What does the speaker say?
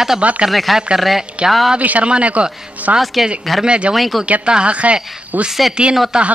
तो बात करने खायत कर रहे, क्या भी शर्माने को। सास के घर में जवाई को कितना हक है, उससे तीन होता हक।